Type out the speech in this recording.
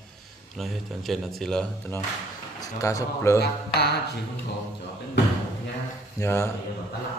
Nó hết chọn trên là gì là cho nó cá sắp lỡ. Nhá.